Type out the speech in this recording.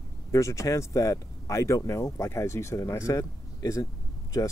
There's a chance that I don't know, like as you said and I said, isn't just